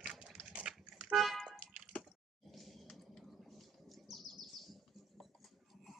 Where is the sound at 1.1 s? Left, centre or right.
Centre.